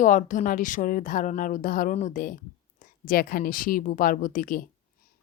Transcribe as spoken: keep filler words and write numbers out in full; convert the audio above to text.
অর্ধনারীশ্বরের ধারণার উদাহরণও দেয়, যেখানে শিব ও পার্বতীকে।